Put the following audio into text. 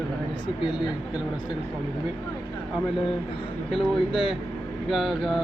SCPಯಲ್ಲಿ ಕೆಲವು ರಸ್ತೆಗಳು ತೊಗೊಂಡಿದ್ದೀವಿ. ಆಮೇಲೆ ಕೆಲವು ಹಿಂದೆ ಈಗ.